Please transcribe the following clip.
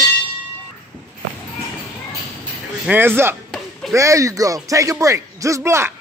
Hands up. There you go. Take a break. Just block.